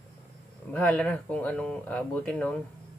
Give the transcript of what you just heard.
Bahala na kung anong aabutin noon.